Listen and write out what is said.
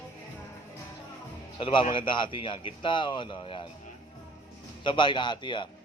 Ano ba magandang hati niya? Gitna o ano? Yan. Saan ba hinahati ah?